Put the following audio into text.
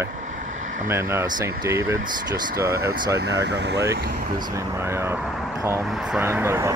I'm in St. David's, just outside Niagara on the Lake, visiting my Palm friend that I bought.